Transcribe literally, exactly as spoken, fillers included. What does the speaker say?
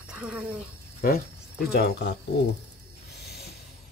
Tangannya. Hah? Ini jangan kaku.